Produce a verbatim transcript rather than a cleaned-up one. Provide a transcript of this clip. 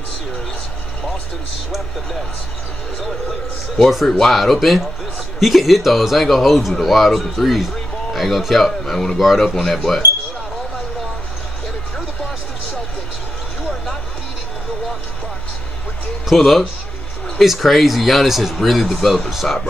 Series, Boston swept the Nets. He's only played six Horford wide open. He can hit those. I ain't gonna hold you. The wide open threes. I ain't gonna count. I want to guard up on that boy. And if you're the Boston Celtics, you are not beating the Milwaukee Bucks with Damian Pull up. It's crazy. Giannis has really developed a shot, bro.